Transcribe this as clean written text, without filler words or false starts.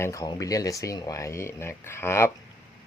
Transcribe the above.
ของ Billion Racing ไว้นะครับ